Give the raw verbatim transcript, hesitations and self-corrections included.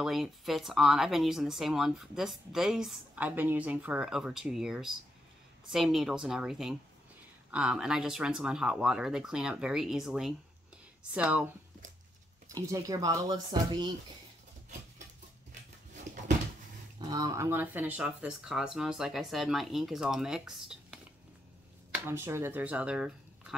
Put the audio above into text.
Really fits on. I've been using the same one. This, these I've been using for over two years. Same needles and everything. Um, and I just rinse them in hot water. They clean up very easily. So you take your bottle of sub ink. Um, I'm gonna finish off this Cosmos. Like I said, my ink is all mixed. I'm sure that there's other